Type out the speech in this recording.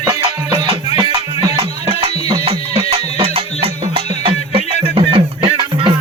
கையெடுத்து ஏனம்மா.